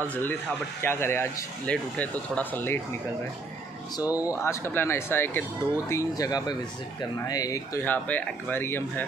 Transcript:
जल्दी था बट क्या करें, आज लेट उठे तो थोड़ा सा लेट निकल रहे हैं। आज का प्लान ऐसा है कि 2-3 जगह पे विज़िट करना है। एक तो यहाँ पे एक्वेरियम है।